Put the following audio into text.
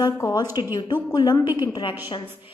Are caused due to Coulombic interactions.